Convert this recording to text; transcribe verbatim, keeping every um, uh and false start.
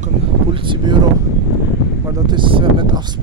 Een politiebureau. Maar dat is uh, met afspraak.